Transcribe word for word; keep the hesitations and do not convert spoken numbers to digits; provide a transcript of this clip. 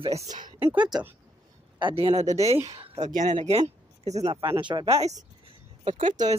Invest in crypto. At the end of the day, again and again, this is not financial advice, but crypto is